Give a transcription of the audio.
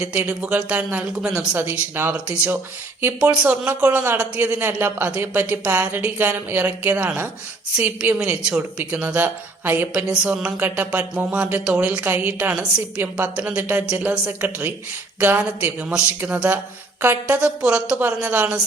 തെളിവുകൾ താൻ നൽകുമെന്നും സതീശൻ ആവർത്തിച്ചു. ഇപ്പോൾ സ്വർണ്ണക്കൊള്ള നടത്തിയതിനെല്ലാം അതേപ്പറ്റി പാരഡി ഗാനം ഇറക്കിയതാണ് CPMനെ ചൊടിപ്പിക്കുന്നത്. അയ്യപ്പന്റെ സ്വർണം കട്ട പത്മകുമാറിന്റെ തോളിൽ കൈയിട്ടാണ് CPM Pathanamthitta ജില്ലാ സെക്രട്ടറി ഗാനത്തെ വിമർശിക്കുന്നത്. കട്ടത് പുറത്തു പറഞ്ഞതാണ്.